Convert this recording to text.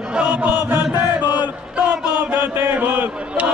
Top of the table, top of the table.